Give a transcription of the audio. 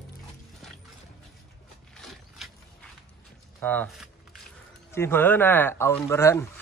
ជីមើលណែអូនបរិន។